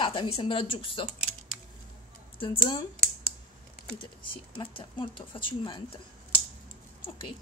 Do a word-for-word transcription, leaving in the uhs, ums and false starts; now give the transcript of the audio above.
Mi sembra giusto. Zan zan. Vedete, si mette molto facilmente. Ok.